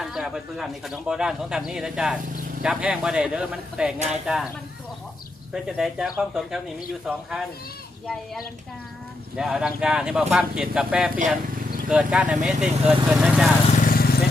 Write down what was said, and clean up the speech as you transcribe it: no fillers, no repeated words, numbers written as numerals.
จ้าเพื่อนๆนี่ขนมโบราณของท่านนี่นะจ้าจับแห้งบ่ได้เด้อมันแตกง่ายจ้า มันกรอบ เป็นจะได้จ้าข้องสมแถวนี้มีอยู่สองคัน ใหญ่อลังการ เดี๋ยวอลังการที่บอกความคิดกับแปรเปลี่ยนเกิดการ Amazing เกิดขึ้นนะจ้าเป็น